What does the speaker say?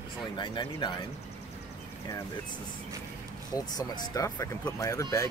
It's only $9.99, and it's just holds so much stuff. I can put my other bag.